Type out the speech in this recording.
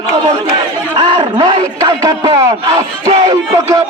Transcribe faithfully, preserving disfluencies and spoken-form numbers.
আর নয় কালকাপন। আজকেই।